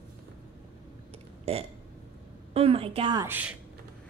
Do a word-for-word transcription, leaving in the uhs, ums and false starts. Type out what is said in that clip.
Oh my gosh.